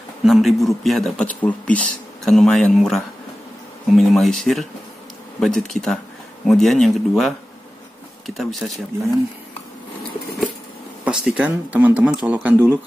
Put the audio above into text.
Rp6.000 dapat 10 piece, kan lumayan murah, meminimalisir budget kita. Kemudian yang kedua, kita bisa siapkan. Pastikan teman-teman colokan dulu.